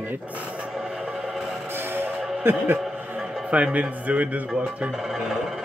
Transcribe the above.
Minutes. 5 minutes doing this walkthrough. No.